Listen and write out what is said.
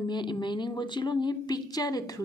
མི་ནིང་བོ་ཅི་ལོ་ངས་པིག་ཅར་རི་ཐྲུ།